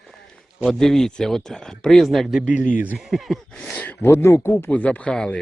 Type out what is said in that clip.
От дивіться, от признак дебілізму. В одну купу запхали.